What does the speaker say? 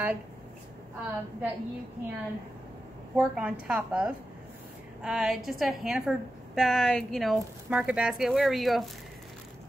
That you can work on top of. Just a Hannaford bag, you know, market basket, wherever you go.